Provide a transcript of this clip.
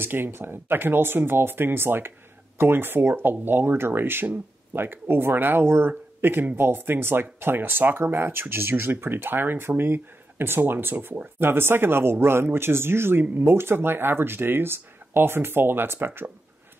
Game plan. That can also involve things like going for a longer duration, like over an hour. It can involve things like playing a soccer match, which is usually pretty tiring for me, and so on and so forth. Now, the second level, run, which is usually most of my average days, often fall on that spectrum.